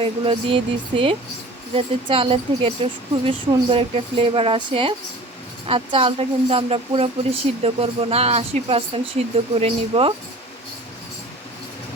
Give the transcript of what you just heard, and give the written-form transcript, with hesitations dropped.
এগুলো দিয়ে দিছি, যাতে চালের থেকে একটা খুবই সুন্দর একটা ফ্লেভার আসে। আর চালটা কিন্তু আমরা পুরোপুরি সিদ্ধ করব না, 80% সিদ্ধ করে নিব।